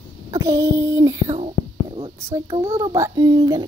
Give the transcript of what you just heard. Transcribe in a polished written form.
Okay, now it looks like a little button. I'm gonna